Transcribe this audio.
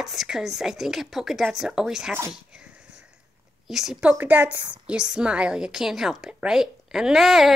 Because I think polka dots are always happy. You see polka dots, you smile. You can't help it, right? And then